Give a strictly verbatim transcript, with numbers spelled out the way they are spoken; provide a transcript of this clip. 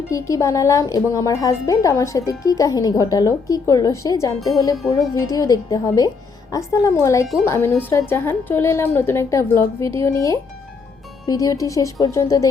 কি কি বানালাম এবং আমার হাজব্যান্ড আমার সাথে কি কাহিনী ঘটালো, কি করলো সে জানতে হলে পুরো ভিডিও দেখতে হবে। আসসালামু আলাইকুম, আমি নুসরাত জাহান, চলে এলাম নতুন একটা ভ্লগ ভিডিও নিয়ে। ভিডিওটি শেষ পর্যন্ত।